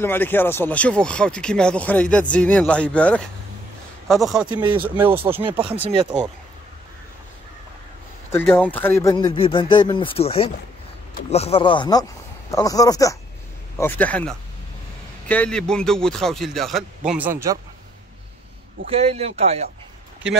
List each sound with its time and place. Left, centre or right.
0.0 s speech: centre
5.4 s speech: right
8.3 s speech: centre
18.9 s speech: right